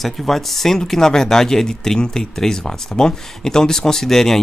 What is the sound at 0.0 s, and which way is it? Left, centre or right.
A man's voice, centre.